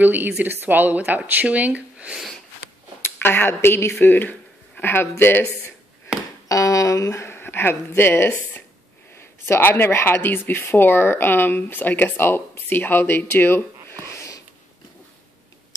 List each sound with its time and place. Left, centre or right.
0.0 s a woman's voice: right
3.0 s speech: left
6.5 s a sound: left
9.1 s speech: left